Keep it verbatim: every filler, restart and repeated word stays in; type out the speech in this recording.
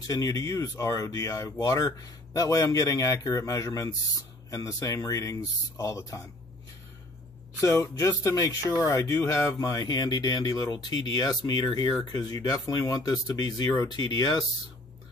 Continue to use R O D I water. That way I'm getting accurate measurements and the same readings all the time. So just to make sure, I do have my handy dandy little T D S meter here, 'cause you definitely want this to be zero T D S.